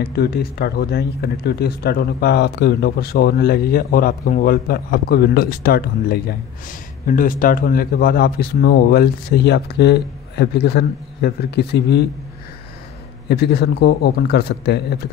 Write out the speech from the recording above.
Connectivity start हो जाएंगी। Connectivity start होने के बाद आपके विंडो पर शो होने लगेगी और आपके मोबाइल पर आपको विंडो स्टार्ट होने लग जाएंगे। विंडो स्टार्ट होने के बाद आप इसमें मोबाइल से ही आपके एप्लीकेशन या फिर किसी भी एप्लीकेशन को ओपन कर सकते हैं।